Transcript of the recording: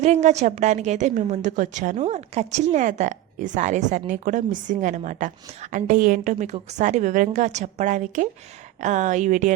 వివరంగా చెప్పడానికి అయితే మేము ముందుకు వచ్చాను. కచ్చిల నేత ఈ శారీస్ అన్నీ కూడా మిస్సింగ్ అనమాట. అంటే ఏంటో మీకు ఒకసారి వివరంగా చెప్పడానికి ఈ వీడియో.